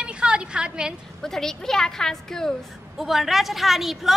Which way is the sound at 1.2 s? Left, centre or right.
Centre.